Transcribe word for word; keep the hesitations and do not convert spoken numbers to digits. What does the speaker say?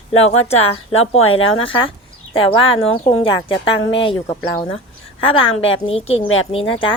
เราก็จะเราปล่อยแล้วนะคะ แต่ว่าน้องคงอยากจะตั้งแม่อยู่กับเราเนาะถ้าบางแบบนี้เก่งแบบนี้นะจ๊ะ